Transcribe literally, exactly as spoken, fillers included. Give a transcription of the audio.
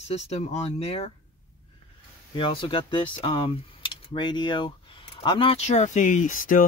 System on there. We also got this um radio. I'm not sure if they still